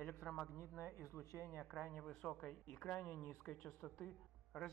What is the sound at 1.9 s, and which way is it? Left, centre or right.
A man's voice, centre.